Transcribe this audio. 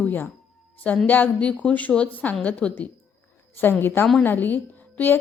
घेऊया. संध्या अगदी खुश होत सांगत होती. संगीता म्हणाली, तू एक.